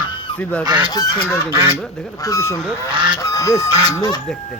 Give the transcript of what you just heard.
Silver colour, খুব সুন্দর কিন্তু বন্ধুরা, দেখেন খুবই সুন্দর, বেশ লুক দেখতে।